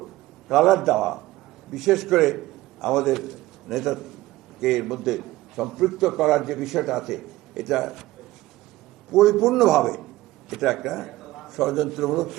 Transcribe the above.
Colour দেওয়া, বিশেষ করে আমাদের নেতাকে এর মধ্যে সম্পৃক্ত করার যে বিষয়টা আছে, এটা পরিপূর্ণভাবে এটা একটা ষড়যন্ত্রমূলক।